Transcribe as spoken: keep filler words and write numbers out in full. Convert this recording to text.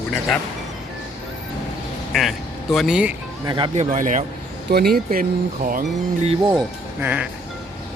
นะครับ อ่าตัวนี้นะครับเรียบร้อยแล้ว ตัวนี้เป็นของ r e v o นะฮะ